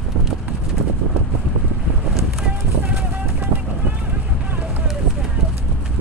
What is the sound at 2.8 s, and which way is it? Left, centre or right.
Clip-clop, right.